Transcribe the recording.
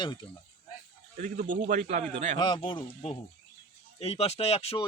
হইতো না। এদিকে তো বহু বাড়ি প্লাবিত না এখন? হ্যাঁ, বহু বহু। এই পাশটায় 100।